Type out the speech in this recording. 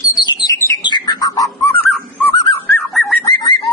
(no speech)